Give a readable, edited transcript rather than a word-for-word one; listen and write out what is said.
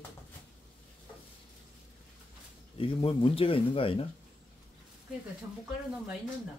이게 뭐 문제가 있는 거 아니나? 그러니까 전분가루 너무 많이 넣었나?